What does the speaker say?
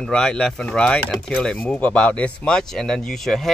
Right, left and right until it move about this much, and then use your hand.